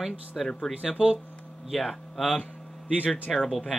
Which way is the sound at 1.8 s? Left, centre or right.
Centre.